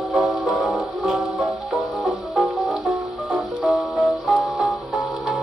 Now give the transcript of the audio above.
(no speech)